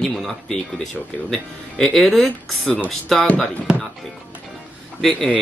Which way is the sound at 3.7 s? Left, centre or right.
Centre.